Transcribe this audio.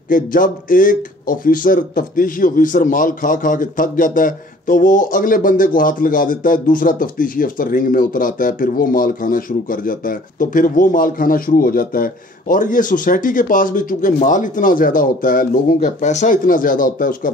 कि जब एक ऑफिसर, तफ्तीशी ऑफिसर माल खा खा के थक जाता है तो वो अगले बंदे को हाथ लगा देता है, दूसरा तफ्तीशी अफसर रिंग में उतर आता है, फिर वो माल खाना शुरू कर जाता है, तो फिर वो माल खाना शुरू हो जाता है। और ये सोसाइटी के पास भी चूंकि माल इतना ज़्यादा होता है, लोगों का पैसा इतना ज़्यादा होता है, उसका।